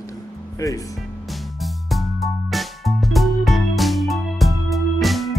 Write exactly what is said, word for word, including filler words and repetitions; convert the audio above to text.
É isso.